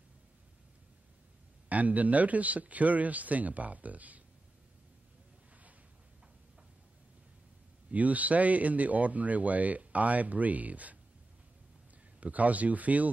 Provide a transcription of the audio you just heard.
And notice a curious thing about this. You say in the ordinary way, I breathe, because you feel